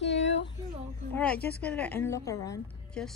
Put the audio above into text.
You. You're welcome. All right, just go there and look around. Just.